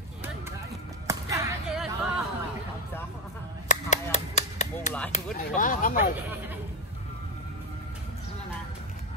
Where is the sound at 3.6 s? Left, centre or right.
Left.